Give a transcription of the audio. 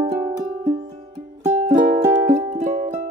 (no speech)